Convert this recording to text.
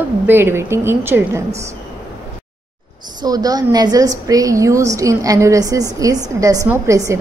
Bedwetting in children. So the nasal spray used in enuresis is desmopressin.